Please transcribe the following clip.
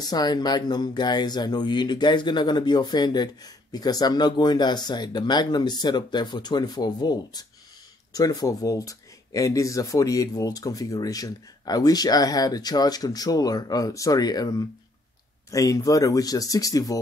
Sign Magnum, guys. I know you guys are not gonna be offended because I'm not going that side. The Magnum is set up there for 24 volt, 24 volt, and this is a 48 volt configuration. I wish I had a charge controller, an inverter which is 60 volt.